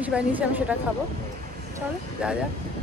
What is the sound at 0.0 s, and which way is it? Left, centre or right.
Speech, centre.